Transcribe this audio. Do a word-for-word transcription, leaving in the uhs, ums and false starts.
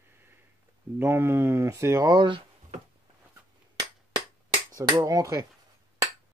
Dans mon serrage, ça doit rentrer.